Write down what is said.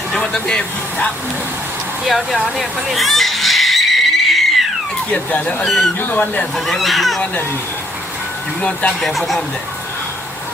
เดี๋ยวมันจะเพพี่จับ เดี๋ยวเนี่ยก็เล่น เครียดใจแล้วอะไรอยู่นอนเนี่ยแสดงว่าอยู่นอนเนี่ยดิ อยู่นอนจัดแบบพนอนเนี่ย